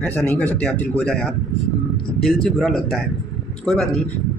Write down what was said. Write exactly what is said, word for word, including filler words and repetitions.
ऐसा नहीं कर सकते आप चिलगोजा यार, दिल से बुरा लगता है। कोई बात नहीं।